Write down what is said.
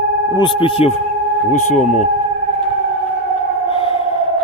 Успіхів в усьому.